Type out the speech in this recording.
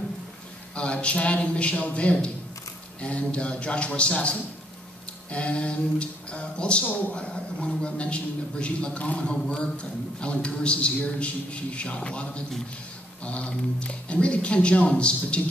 Chad and Michelle Verdi, and Joshua Sassen. And also, I want to mention Brigitte Lacombe and her work, and Ellen Kuras is here, and she shot a lot of it. And really Ken Jones, particularly.